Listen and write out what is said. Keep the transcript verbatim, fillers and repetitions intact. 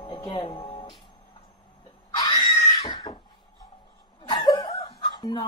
Again. No.